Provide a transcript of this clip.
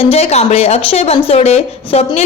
Sanjay Kamble, Akshay Bansode, Swapnil.